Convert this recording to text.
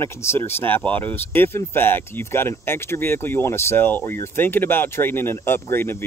To consider Snapautos if in fact you've got an extra vehicle you want to sell, or you're thinking about trading in and upgrading a